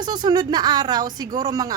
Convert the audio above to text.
Sa susunod na araw, siguro mga